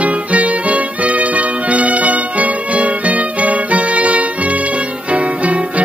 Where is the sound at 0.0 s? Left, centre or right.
Right.